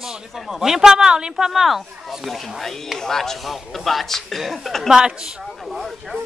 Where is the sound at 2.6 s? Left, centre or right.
Centre.